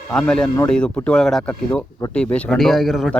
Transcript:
ಆಮೇಲೆ ನೋಡಿ, ಇದು ಪುಟ್ಟಿ ಒಳಗಡೆ ಹಾಕಕ್ಕಿದು ರೊಟ್ಟಿ ಬೇಯಿಸ್ಕೊಂಡು. ರೆಡಿ ಆಗಿರೋ ರೊಟ್ಟಿ.